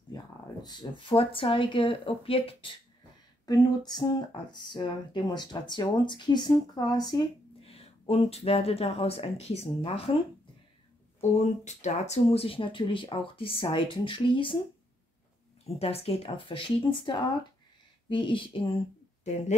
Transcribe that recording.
Vorzeigeobjekt benutzen, als Demonstrationskissen quasi, und werde daraus ein Kissen machen. Und dazu muss ich natürlich auch die Seiten schließen. Und das geht auf verschiedenste Art, wie ich in den